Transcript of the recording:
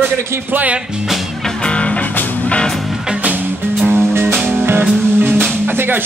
We're going to keep playing. I think I